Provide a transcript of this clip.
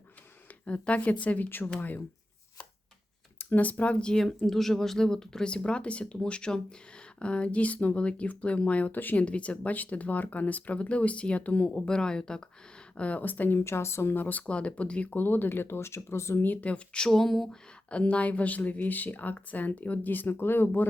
Так я це відчуваю. Насправді дуже важливо тут розібратися, тому що дійсно великий вплив має оточення. Дивіться, бачите, два аркани справедливості. Я тому обираю так останнім часом на розклади по дві колоди для того, щоб розуміти, в чому найважливіший акцент. І от дійсно, коли ви боретеся